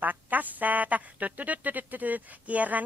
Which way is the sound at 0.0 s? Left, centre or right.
Right.